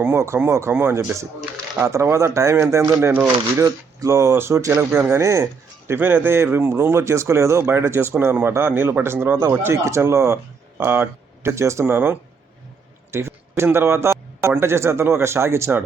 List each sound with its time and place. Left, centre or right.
0.4 s speech: right
2.7 s speech: right
4.7 s speech: right
5.9 s speech: right
11.5 s speech: right
11.9 s speech: right
13.1 s a sound: right
13.7 s a man's voice: right